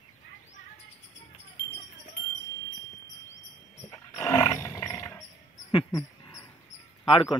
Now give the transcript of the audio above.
ఆడుకోండి.